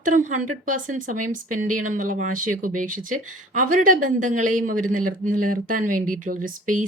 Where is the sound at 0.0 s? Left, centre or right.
Right.